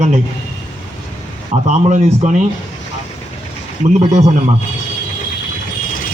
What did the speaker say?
ఆ తాంబూలం తీసుకొని ముందు పెట్టేసానమ్మా.